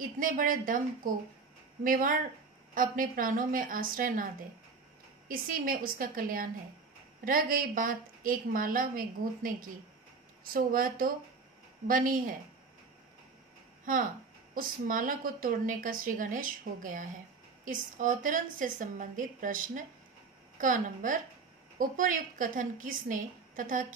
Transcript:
इतने बड़े दंभ को मेवाड़ अपने प्राणों में आश्रय ना दे, इसी में उसका कल्याण है। रह गई बात एक माला में गूंथने की, सो वह तो बनी है। हाँ, उस माला को तोड़ने का श्री गणेश हो गया है। इस अवतरण से संबंधित प्रश्न का नंबर, उपर्युक्त कथन किसने तथा